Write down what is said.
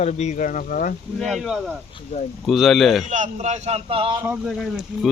বিক্রি করেন আপনারা? কুজাইলে। সব জায়গায়।